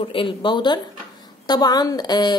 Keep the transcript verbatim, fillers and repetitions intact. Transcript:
ال powder. طبعا.